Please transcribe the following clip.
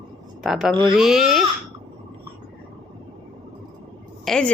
পাপা বুড়ি, এই যে।